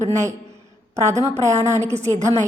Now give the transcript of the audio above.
ఉన్నాయి. ప్రథమ ప్రయాణానికి సిద్ధమై.